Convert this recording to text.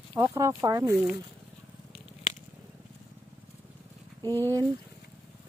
Okra farming in.